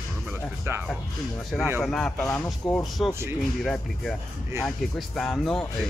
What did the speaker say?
Non me l'aspettavo. Quindi una serata nata l'anno scorso, che quindi replica anche quest'anno.